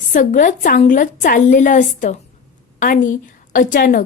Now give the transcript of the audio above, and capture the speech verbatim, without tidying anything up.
सगळं चांगलं चाललेलं असतं आणि अचानक.